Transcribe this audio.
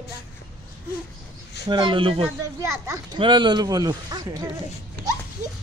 मेरा लोलू पोलू, मेरा लोलू पोलू।